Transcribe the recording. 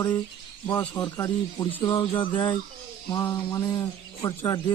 করে বা সরকারি পরিষেবাও যা দেয়, মানে খরচা।